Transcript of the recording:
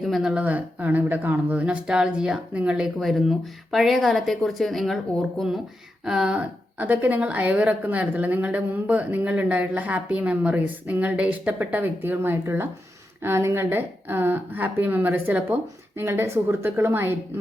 എന്നുള്ളത് ആണ് ഇവിടെ കാണുന്നത്. നൊസ്റ്റാൾജിയ നിങ്ങളിലേക്ക് വരുന്നു. പഴയ കാലത്തെക്കുറിച്ച് നിങ്ങൾ ഓർക്കുന്നു. അതൊക്കെ നിങ്ങൾ അയവിറക്കുന്ന തരത്തിലുള്ള നിങ്ങളുടെ മുമ്പ് നിങ്ങളുണ്ടായിട്ടുള്ള ഹാപ്പി മെമ്മറീസ്, നിങ്ങളുടെ ഇഷ്ടപ്പെട്ട വ്യക്തികളുമായിട്ടുള്ള നിങ്ങളുടെ ഹാപ്പി മെമ്മറീസ്, ചിലപ്പോൾ നിങ്ങളുടെ സുഹൃത്തുക്കളുമായി.